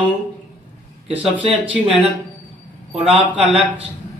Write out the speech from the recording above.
हूँ कि सबसे अच्छी मेहनत और आपका लक्ष्य।